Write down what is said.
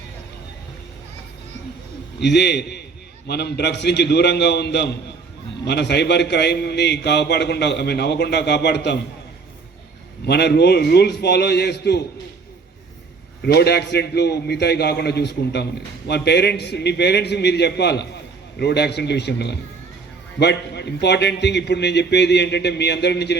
ఇదే మనం డ్రగ్స్ నుంచి దూరంగా ఉందాం, మన సైబర్ క్రైమ్ని కాపాడకుండా, I mean, అవ్వకుండా కాపాడుతాం, మన రూల్స్ ఫాలో చేస్తూ రోడ్ యాక్సిడెంట్లు మిగతాయి కాకుండా చూసుకుంటాం. మా పేరెంట్స్, మీ పేరెంట్స్ మీరు చెప్పాలా రోడ్ యాక్సిడెంట్ల విషయంలో కానీ. But important thing ఇప్పుడు నేను చెప్పేది ఏంటంటే, మీ అందరి నుంచి.